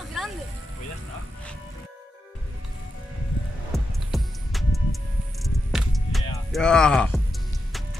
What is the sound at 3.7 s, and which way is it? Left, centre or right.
Music, centre.